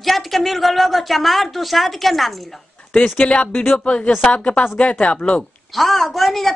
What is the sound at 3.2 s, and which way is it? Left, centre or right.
Speech, left.